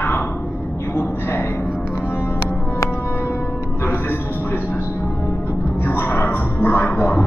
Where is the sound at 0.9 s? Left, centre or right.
Left.